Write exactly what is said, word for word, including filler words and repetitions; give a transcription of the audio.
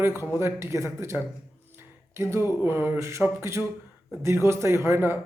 ক্ষমতায় টিকে থাকতে চান, কিন্তু সব কিছু দীর্ঘস্থায়ী হয় না।